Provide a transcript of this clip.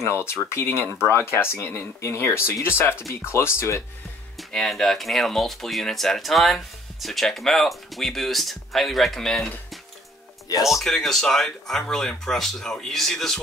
It's repeating it and broadcasting it in here. So you just have to be close to it and can handle multiple units at a time. So check them out. WeBoost, highly recommend. Yes. All kidding aside, I'm really impressed with how easy this